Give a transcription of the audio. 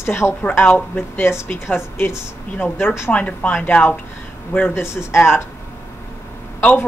To help her out with this because it's, you know, they're trying to find out where this is at. Over.